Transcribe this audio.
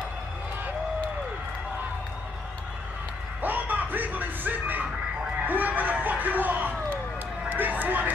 All my people in Sydney, whoever the fuck you are, this one is.